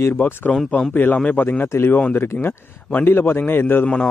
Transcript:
Gear box, crown pump எல்லாமே பார்த்தீங்கன்னா தெளிவாக வந்திருக்குங்க. வண்டியில் பார்த்தீங்கன்னா எந்த விதமான